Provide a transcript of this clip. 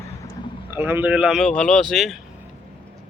আলহামদুলিল্লাহ, আমিও ভালো আছি।